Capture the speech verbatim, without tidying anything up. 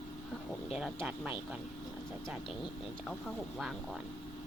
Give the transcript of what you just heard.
ผ้าห่มเดี๋ยวเราจัดใหม่ก่อน เราจะจัดอย่างนี้เดี๋ยวจะเอาผ้าห่มวางก่อน